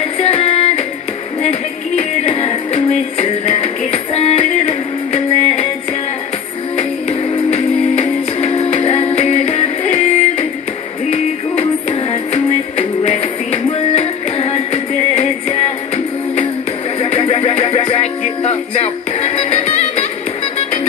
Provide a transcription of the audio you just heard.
जाने महकी रात में चुरा के सारे रंग ले जा, रातें रातें में भीगूं साथ में तू ऐसी मुलाकात दे जा। Back it up now.